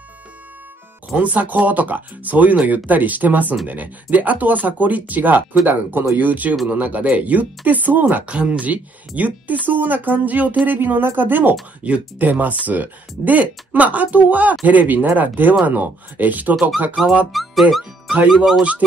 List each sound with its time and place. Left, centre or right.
1.1 s speech: right
8.3 s speech: right
17.3 s speech: centre